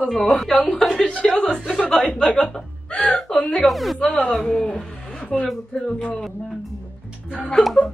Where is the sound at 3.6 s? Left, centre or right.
Centre.